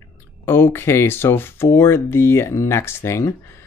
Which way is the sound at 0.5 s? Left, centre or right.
Left.